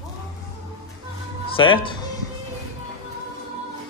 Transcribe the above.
Certo?